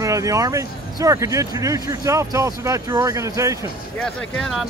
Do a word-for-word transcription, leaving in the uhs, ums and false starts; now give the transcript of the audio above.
Of the Army. Sir, could you introduce yourself? Tell us about your organization. Yes, I can. I'm